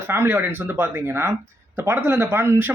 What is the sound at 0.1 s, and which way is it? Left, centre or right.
A man's voice, right.